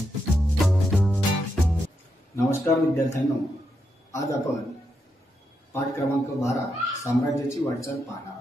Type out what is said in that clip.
नमस्कार विद्यार्थ्यांनो, आज आपण पाठ क्रमांक 12 साम्राज्याची वाटचाल पाहणार.